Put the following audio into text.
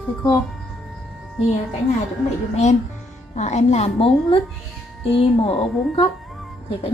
Phơi khô. Thì cả nhà chuẩn bị giùm em. Em làm 4 lít IMO 4 góc. Thì cả